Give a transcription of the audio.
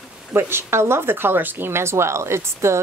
Which I love the color scheme as well. It's the